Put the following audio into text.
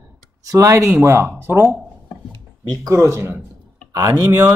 슬라이딩이 뭐야? 서로 미끄러지는. 아니면.